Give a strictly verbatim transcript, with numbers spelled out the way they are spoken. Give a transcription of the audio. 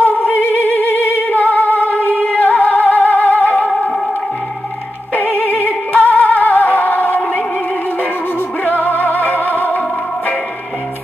Vino iar pe al meu brad.